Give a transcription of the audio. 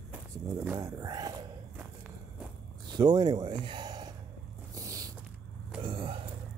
It's another matter. So anyway,